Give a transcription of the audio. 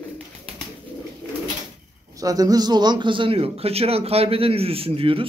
Zaten hızlı olan kazanıyor. Kaçıran kaybeden üzülsün diyoruz.